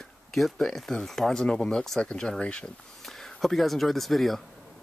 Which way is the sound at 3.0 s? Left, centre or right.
Centre.